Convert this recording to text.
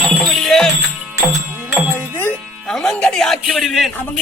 விடுவேன். இளம் வயதில் அமங்கடி ஆக்கி விடுவேன்.